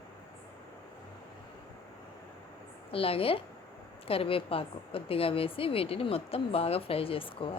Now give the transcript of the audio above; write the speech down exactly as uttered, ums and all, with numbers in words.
అలాగే కరివేపాకు కొద్దిగా వేసి వీటిని మొత్తం బాగా ఫ్రై చేసుకోవాలి.